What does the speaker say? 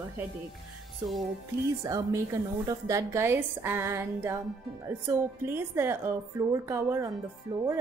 Headache. So please make a note of that, guys. And so place the floor cover on the floor.